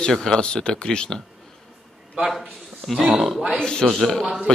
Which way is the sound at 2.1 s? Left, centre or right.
Centre.